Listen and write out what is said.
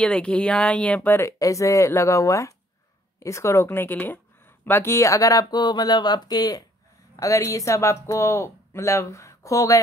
ये देखिए यहाँ पर ऐसे लगा हुआ है इसको रोकने के लिए। बाकी अगर आपको मतलब आपके अगर ये सब आपको मतलब खो गए।